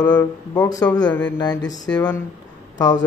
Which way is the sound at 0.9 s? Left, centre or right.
Centre.